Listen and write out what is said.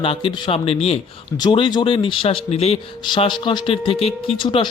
নাকের সামনে নিয়ে জোরে জোরে নিঃশ্বাস নিলে শ্বাসকষ্টের থেকে কিছুটা।